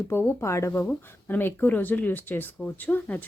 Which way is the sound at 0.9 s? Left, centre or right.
Left.